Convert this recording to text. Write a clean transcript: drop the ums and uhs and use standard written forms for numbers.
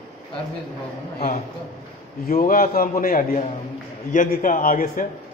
आयुर्वेद भाव ना। हाँ, योगा का हमको नहीं आइडिया, यज्ञ का आगे से।